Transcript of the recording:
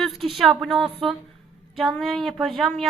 100 kişi abone olsun. Canlı yayın yapacağım.